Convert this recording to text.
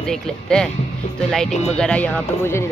देख लेते हैं। तो लाइटिंग वगैरह यहाँ पे मुझे नहीं।